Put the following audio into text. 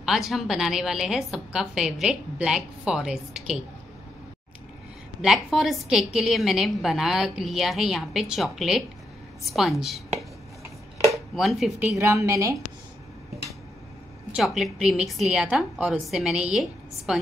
आज हम बनाने वाले हैं सबका favourite black forest cake. Black forest cake के लिए मैंने बना लिया है यहाँ पे चॉकलेट स्पंज। 150 ग्राम मैंने चॉकलेट प्रीमिक्स लिया था और उससे मैंने ये स्पंज।